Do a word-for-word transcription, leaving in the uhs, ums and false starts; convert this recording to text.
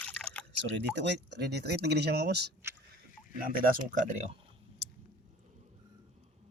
So ready to eat, ready to eat na gini siya mga boss. Naantay da suka diri oh.